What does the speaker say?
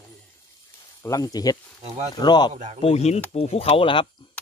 กำลังจะเฮ็ดรอบปูหินปูภูเขาแหละครับ